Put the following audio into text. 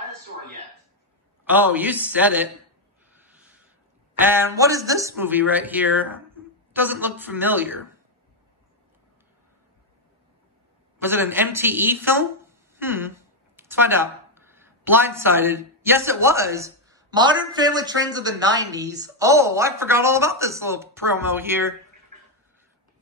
Dinosaur yet. Oh, you said it. And what is this movie right here? Doesn't look familiar. Was it an MTE film? Let's find out. Blindsided. Yes, it was. Modern Family Trends of the 90s. Oh, I forgot all about this little promo here.